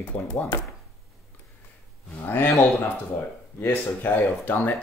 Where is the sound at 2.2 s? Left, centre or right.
Left.